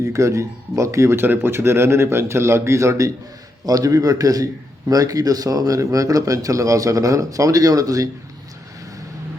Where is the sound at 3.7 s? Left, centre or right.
Right.